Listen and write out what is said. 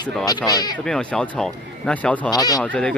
是爸爸超人，这边有小丑，那小丑他刚好在这个。